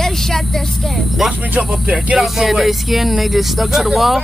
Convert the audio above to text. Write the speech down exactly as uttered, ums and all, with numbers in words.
They shed their skin. Watch me jump up there. Get out my way. They shed their skin and they just stuck to the wall.